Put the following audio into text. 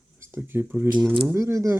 Ось такий повільний набір йде.